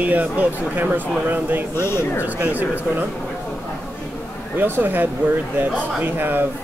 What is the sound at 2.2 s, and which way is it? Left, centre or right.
Speech, right.